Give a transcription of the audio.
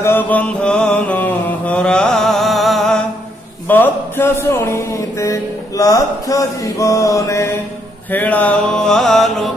ବନ୍ଧନ ହରା ବକ୍ଷ ଶୋଣିତେ ଲକ୍ଷ ଜୀବନେ ଖେଳାଅ ଆଲୋକ।